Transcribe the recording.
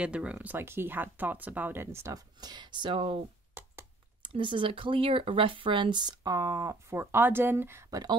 The runes, like he had thoughts about it and stuff. So this is a clear reference for Odin, but